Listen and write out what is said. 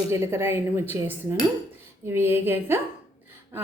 జీలకర్ర, ఎండుమిర్చి వేస్తున్నాను. ఇవి వేగాక.